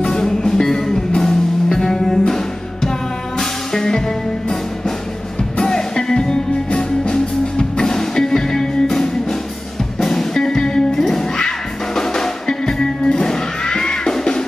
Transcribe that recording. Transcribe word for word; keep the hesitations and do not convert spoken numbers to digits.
Zoom, zoom, down.